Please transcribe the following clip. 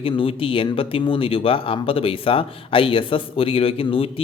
183 രൂപ 50 പൈസ. ISS ഒരു കിലോയ്ക്ക്.